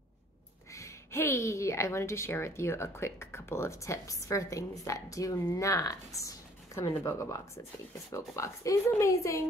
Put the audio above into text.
Hey, I wanted to share with you a quick couple of tips for things that do not come in the BOGObox this week. This BOGObox is amazing.